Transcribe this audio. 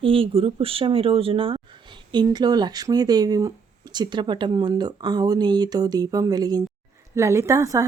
ఈ గురు పుష్యమి రోజున ఇంట్లో లక్ష్మీదేవి చిత్రపటం ముందు ఆవు నెయ్యితో దీపం వెలిగించి లలితా.